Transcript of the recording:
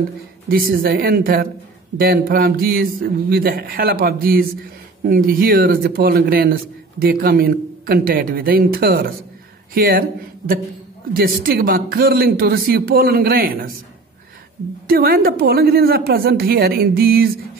This is the anther. Then from these, with the help of these, here is the pollen grains, they come in contact with the anthers. Here the stigma curling to receive pollen grains. When the pollen grains are present here in these,